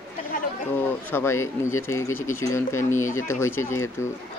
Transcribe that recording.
তো সবাই নিজে থেকে গেছে, কিছু জনকে নিয়ে যেতে হয়েছে যেহেতু।